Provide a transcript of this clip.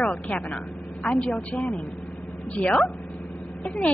Harold Cavanaugh. I'm Jill Channing. Jill? Isn't